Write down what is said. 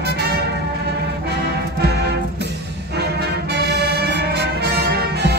(no speech)